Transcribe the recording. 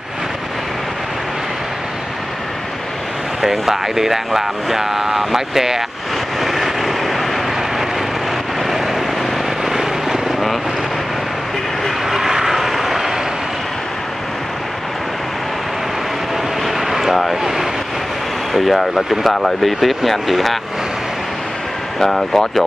Hiện tại thì đang làm mái tre. Rồi bây giờ là chúng ta lại đi tiếp nha anh chị ha. Có chỗ.